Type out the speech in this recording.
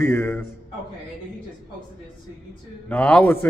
He is. Okay, and then he just posted it to YouTube? No, I would say.